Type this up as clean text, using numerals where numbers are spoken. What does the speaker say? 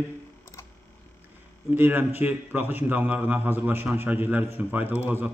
Ümid edirəm ki, buraxılış imtahanlarına hazırlaşan şagirdlər üçün faydalı olacaqdır.